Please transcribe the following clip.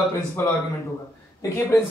Principal argument होगा। देखिए।